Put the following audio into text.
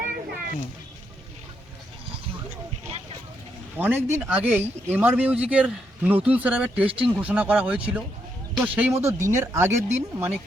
অনেক দিন আগেই এমআর মিউজিকের নতুন সেটআপের টেস্টিং ঘোষণা করা হয়েছিল। তো সেই মতো দিনের আগের দিন মানে